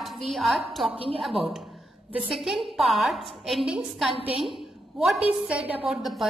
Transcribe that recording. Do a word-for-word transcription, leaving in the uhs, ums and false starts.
We are talking about. The second part, endings contain what is said about the person.